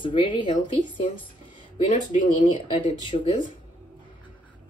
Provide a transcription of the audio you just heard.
It's very healthy since we're not doing any added sugars.